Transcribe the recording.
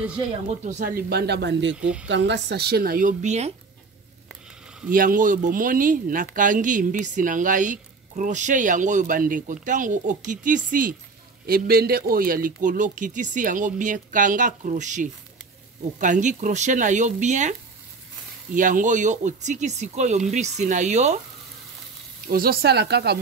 Yango toza libanda bandeko, kanga sachet na yo bien. Yango oyo bomoni nakangi mbisi na ngai, crochet yango oyo bandeko. Ntango okitisi ebende oyo ya likolo, okitisi yango bien, kanga crochet. Okangi crochet na yo bien, yango oyo otiki sikoyo mbisi na yo, ozosala kaka.